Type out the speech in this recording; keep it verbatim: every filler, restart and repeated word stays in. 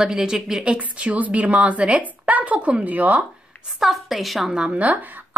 Bir excuse, bir mazeret. Ben tokum diyor. Stuffed da eş anlamlı.